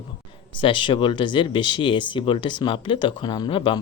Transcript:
400 ভোল্টেজের বেশি AC voltage মাপলে তখন আমরা বাম।